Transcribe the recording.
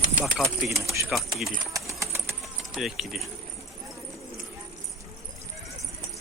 Bak kalktı yine. Kuş kalktı gidiyor. Direkt gidiyor.